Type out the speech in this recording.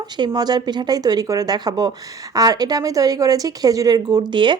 সেই মজার পিঠাটাই তৈরি করে দেখাবো। আর এটা আমি তৈরি করেছি খেজুরের গুড় দিয়ে।